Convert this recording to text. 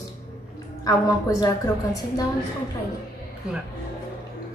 Alguma coisa crocante sempre dá uma descontraída. É.